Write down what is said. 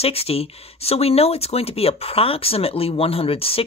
So we know it's going to be approximately 160.